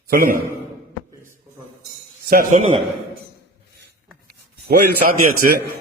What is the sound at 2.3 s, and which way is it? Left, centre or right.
Speech, right.